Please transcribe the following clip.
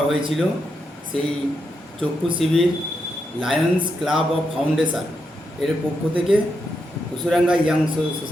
হয়েছিল। সেই চক্ষু শিবির Lions club of foundation এর পক্ষ থেকে কুসুডাঙ্গা ইয়াং।